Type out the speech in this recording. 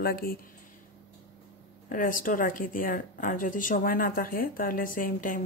লাগি রেস্টও রাখি দিই। আর যদি সময় না থাকে তাহলে সেম টাইম।